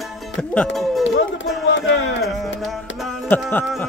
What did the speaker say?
Wonderful water.